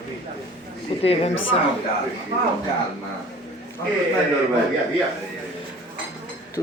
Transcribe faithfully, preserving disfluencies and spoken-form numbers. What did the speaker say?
Подивимося. Via, via.